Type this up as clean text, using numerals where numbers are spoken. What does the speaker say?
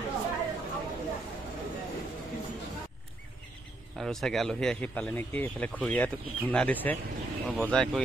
আৰু চাগে আলহী আহি পালে নেকি, এইফালে খুৰীয়ে ধূনা দিছে। মই বজাৰ কৰি।